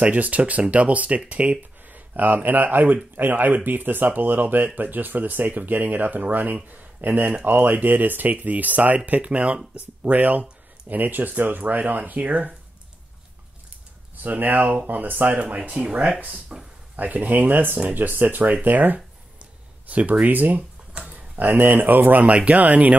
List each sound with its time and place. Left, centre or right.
0.0 s speech: right
1.9 s speech: right
14.1 s speech: right
15.3 s speech: right
16.5 s a sound: centre
16.9 s speech: right
18.1 s speech: right
18.4 s speech: right
20.9 s a sound: right
21.5 s speech: right
22.3 s speech: right